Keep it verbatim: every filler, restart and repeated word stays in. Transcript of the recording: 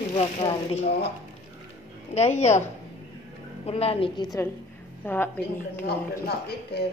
Dua kali. Lah iya. Mulane iki tren. Tak ini.